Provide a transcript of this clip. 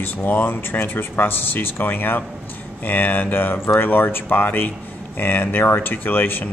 These long transverse processes going out and a very large body, and their articulation.